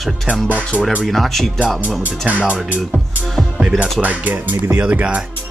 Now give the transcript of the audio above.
or 10 bucks or whatever. You know, I cheaped out and went with the $10 dude. Maybe that's what I get. Maybe the other guy.